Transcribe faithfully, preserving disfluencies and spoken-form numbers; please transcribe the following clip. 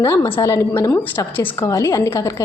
మసాలాని మనము స్టఫ్ చేసుకోవాలి. అన్ని కాకరకాయ.